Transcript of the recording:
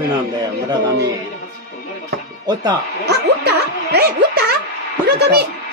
なんだよ、村上。おった。あ、打った？え、打った？村上。